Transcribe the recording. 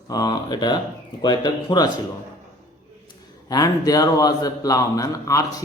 এটা কয়েকটা ঘোড়া ছিল। And there was a ploughman, R.